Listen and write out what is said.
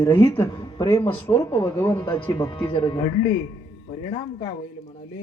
रहित प्रेम स्वरूप भगवंताची भक्ती जर घडली, परिणाम काय होईल म्हणाले.